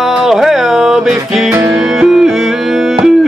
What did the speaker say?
I'll have a few.